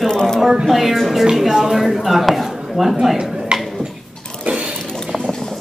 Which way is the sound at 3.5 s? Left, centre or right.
Right.